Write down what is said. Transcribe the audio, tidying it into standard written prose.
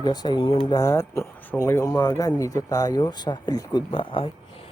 Sa inyong lahat. So ngayong umaga, andito tayo sa likod bahay.